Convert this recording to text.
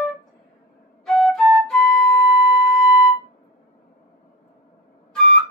(no speech)